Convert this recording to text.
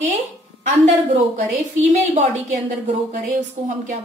के अंदर ग्रो करे, फीमेल बॉडी के अंदर ग्रो करे, उसको हम क्या